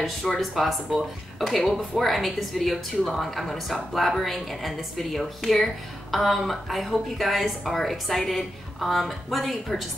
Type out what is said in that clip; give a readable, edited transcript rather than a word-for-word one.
As short as possible. Okay, well, before I make this video too long, I'm gonna stop blabbering and end this video here. I hope you guys are excited. Whether you purchase